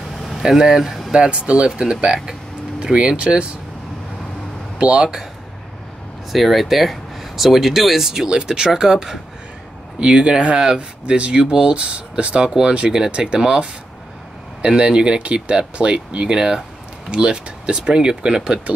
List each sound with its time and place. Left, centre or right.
0.0 s vehicle: centre
0.4 s speech: centre
1.1 s speech: right
4.7 s speech: right
6.3 s speech: centre
8.3 s speech: centre
9.9 s speech: right
13.4 s speech: centre